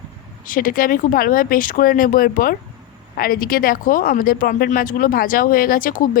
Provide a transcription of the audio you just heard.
সেটাকে আমি খুব ভালোভাবে পেস্ট করে নেব এরপর। আর এদিকে দেখো আমাদের পমফ্রেট মাছগুলো ভাজাও হয়ে গেছে, খুব।